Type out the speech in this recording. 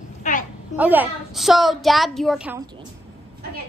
All right. Okay, so Dad, you are counting. Okay.